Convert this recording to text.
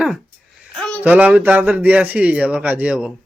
চলো আমি তাড়াতাড়ি দিয়ে আসি, আবার কাজে যাবো।